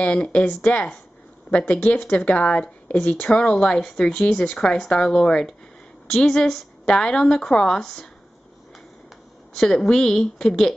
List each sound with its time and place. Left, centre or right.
0.0 s a woman's voice: left
9.5 s a woman's voice: centre